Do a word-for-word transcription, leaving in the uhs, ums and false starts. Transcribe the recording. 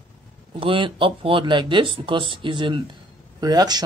going upward like this because it's a reaction.